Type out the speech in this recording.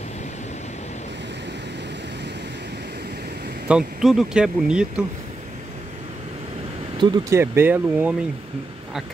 Então tudo que é bonito, tudo que é belo, o homem acaba.